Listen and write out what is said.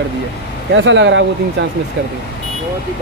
कर दिए। कैसा लग रहा है वो 3 चांस मिस कर दिए? बहुत ही।